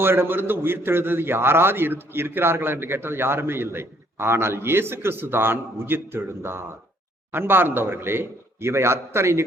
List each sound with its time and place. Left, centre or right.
0.0 s a man's voice: right